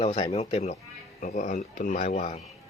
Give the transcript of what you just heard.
เราใส่ไม่ต้องเต็มหรอก เราก็เอาต้นไม้วาง